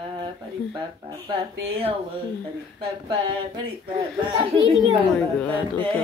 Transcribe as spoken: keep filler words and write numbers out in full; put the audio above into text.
Oh my God, look at.